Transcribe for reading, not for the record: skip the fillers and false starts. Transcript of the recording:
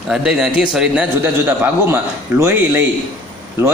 હૃદયમાંથી શરીરના જુદા જુદા ભાગોમાં લોહી લઈ.